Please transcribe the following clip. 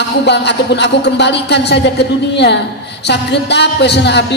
Aku bang ataupun aku kembalikan saja ke dunia. Sakedap we cenah abdi.